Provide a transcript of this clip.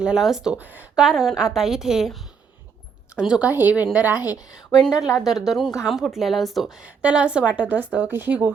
असतो, कारण आता इथे जो काही वेंडर आहे, वेंडरला दरदरून घाम फुटलेला असतो. त्याला असं वाटत असतं की ही गोष्ट.